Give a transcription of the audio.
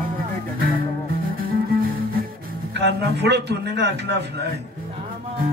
Ka nafolo to ni k'a tila fila ye.